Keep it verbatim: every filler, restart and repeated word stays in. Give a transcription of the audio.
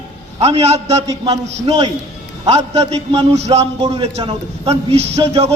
আমি আধ্যাত্মিক মানুষ নই। আধ্যাত্মিক মানুষ রাম গরুড়ের ছানা হতে, কারণ বিশ্ব জগৎ।